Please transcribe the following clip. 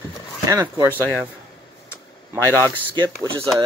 And of course I have my dog Skip, which is a